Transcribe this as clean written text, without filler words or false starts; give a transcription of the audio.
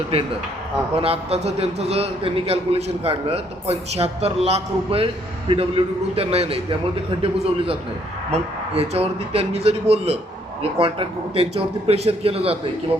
Tender. पण आत्ताचं त्यांचं जर त्यांनी कॅल्क्युलेशन काढलं तर 75 लाख रुपये PWDकडून त्यांना नाही, त्यामुळे ते खड्डे बुजवले जात नाही. मग याच्यावरती त्यांनी जरी बोललं, म्हणजे कॉन्ट्रॅक्ट त्यांच्यावरती प्रेशर केलं जातं आहे की बाबा.